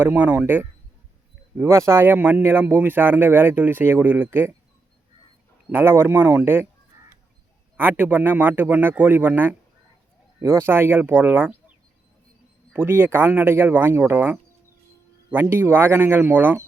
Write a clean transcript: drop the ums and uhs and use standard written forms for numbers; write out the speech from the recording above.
வருமானம் உண்டு. விவசாயம், மண், நிலம், பூமி சார்ந்த வேலை தொழில் செய்யக்கூடியவர்களுக்கு நல்ல வருமானம் உண்டு. ஆட்டு பண்ணை, மாட்டு பண்ணை, கோழி பண்ணை விவசாயிகள் போடலாம். புதிய கால்நடைகள் வாங்கி விடலாம். வண்டி வாகனங்கள் மூலம்.